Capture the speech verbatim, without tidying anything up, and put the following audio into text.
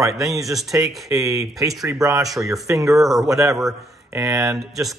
All right, then you just take a pastry brush or your finger or whatever and just